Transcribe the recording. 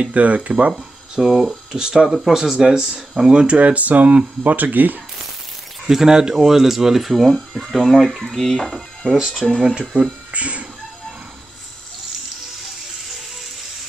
The kebab. So to start the process, guys, I'm going to add some butter ghee. You can add oil as well if you want. If you don't like ghee, first I'm going to put